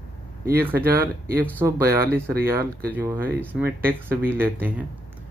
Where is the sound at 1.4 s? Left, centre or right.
Centre.